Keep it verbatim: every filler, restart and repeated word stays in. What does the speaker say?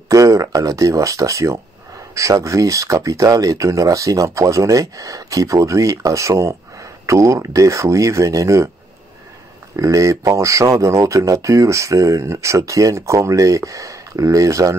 Cœur à la dévastation. Chaque vice capital est une racine empoisonnée qui produit à son tour des fruits vénéneux. Les penchants de notre nature se, se tiennent comme les, les anneaux.